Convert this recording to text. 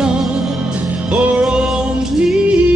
For only.